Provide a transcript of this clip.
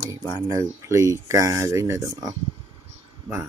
នេះបាទនៅភ្លីកាអីនៅទាំងអស់បាទ។